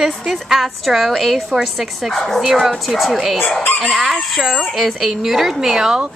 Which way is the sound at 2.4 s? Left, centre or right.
Centre.